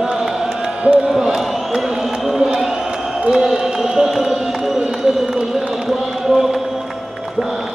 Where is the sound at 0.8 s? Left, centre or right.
Right.